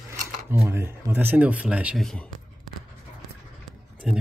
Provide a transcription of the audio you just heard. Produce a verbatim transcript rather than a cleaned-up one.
Vamos ver. Vou até acender o flash aqui. Acender.